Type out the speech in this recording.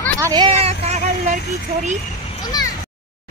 अरे पागल लड़की छोरी।